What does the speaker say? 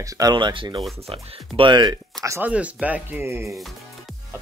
I don't actually know what's inside, but I saw this back in, I